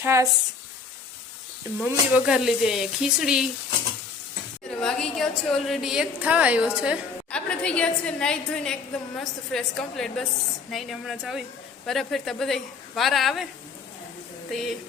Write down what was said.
છાસ. મમ્મી વઘાર લીધી અહીંયા ખીચડી. વાગી ગયો છે ઓલરેડી, 1 થવા આવ્યો છે. આપણે થઈ ગયા છે નાહી ધોઈને એકદમ મસ્ત ફ્રેશ કમ્પ્લીટ. બસ નાઈને હમણાં જ આવી. વારા ફેરતા બધા વારા આવે તો એ.